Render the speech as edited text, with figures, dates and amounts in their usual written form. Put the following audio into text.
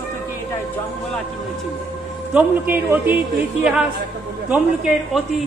শতকে এটা জঙ্গলাকীর্ণ ছিল। তমলুকের অতীত ইতিহাস, তমলুকের অতীত।